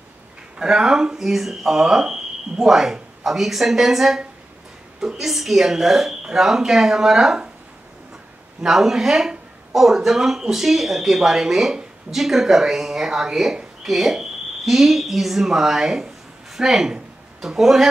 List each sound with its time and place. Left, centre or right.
0.6 s speech: centre
8.6 s a woman's voice: centre